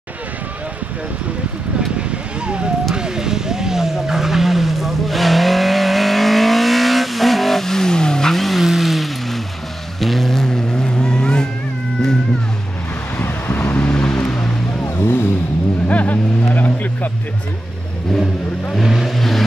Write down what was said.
Hat er Glück gehabt jetzt.